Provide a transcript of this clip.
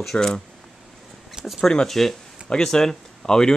Ultra. That's pretty much it. Like I said, I'll be doing